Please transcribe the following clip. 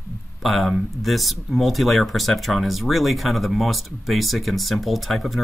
This multilayer perceptron is really kind of the most basic and simple type of